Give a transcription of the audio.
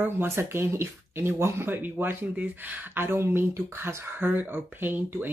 Once again, if anyone might be watching this, I don't mean to cause hurt or pain to